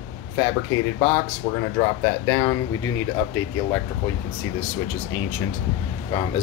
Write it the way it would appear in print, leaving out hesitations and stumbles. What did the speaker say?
Fabricated box, we're going to drop that down. We do need to update the electrical. You can see this switch is ancient. As